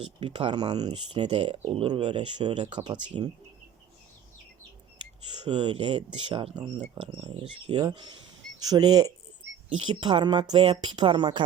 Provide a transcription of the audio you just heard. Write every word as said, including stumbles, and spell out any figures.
Bir parmağının üstüne de olur. Böyle şöyle kapatayım. Şöyle dışarıdan da parmağı gözüküyor. Şöyle iki parmak veya bir parmak.